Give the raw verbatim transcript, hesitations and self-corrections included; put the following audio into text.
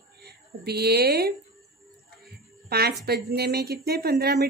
अभी ये पाँच बजने में कितने पंद्रह मिनट।